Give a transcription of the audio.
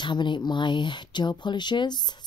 Contaminate my gel polishes.